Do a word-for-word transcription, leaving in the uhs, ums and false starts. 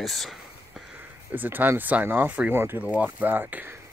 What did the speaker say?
Is it time to sign off or you want to do the walk back?